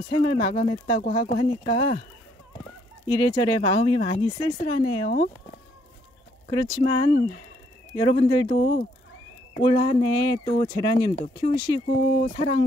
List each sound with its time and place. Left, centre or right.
0.1 s speech: left
3.1 s speech: centre
6.9 s speech: centre